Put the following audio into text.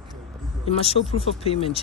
You must show proof of payment.